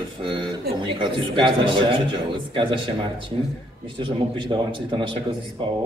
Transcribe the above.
W komunikacji, żeby eksponować przedziały. Zgadza się, Marcin. Myślę, że mógłbyś dołączyć do naszego zespołu.